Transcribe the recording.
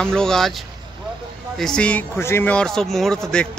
हम लोग आज इसी खुशी में और शुभ मुहूर्त देखते।